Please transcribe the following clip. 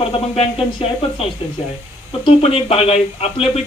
स्पर्धा मग बँकांची आहे, पतसंस्थांची आहे, पण तो पण एक भाग आहे आपल्यापैकी.